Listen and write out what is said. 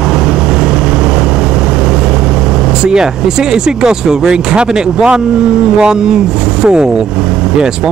So yeah, it's in Gosfield. We're in cabinet 114. Yes,